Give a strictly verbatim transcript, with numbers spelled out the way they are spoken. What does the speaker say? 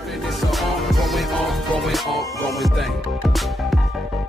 It's a ongoing, ongoing, ongoing thing.